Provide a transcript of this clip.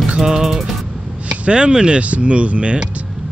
Called feminist movement.